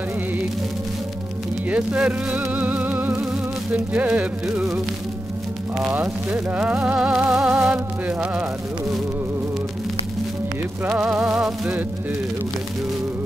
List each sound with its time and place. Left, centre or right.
1.7 s music: centre
5.9 s speech: right
6.6 s music: centre
11.0 s music: centre